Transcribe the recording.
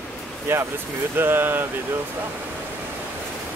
Jævlig smooth video.